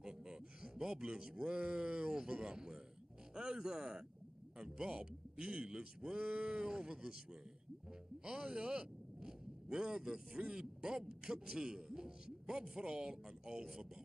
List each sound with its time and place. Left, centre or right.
0.0 s a man's voice: centre
8.2 s speech: centre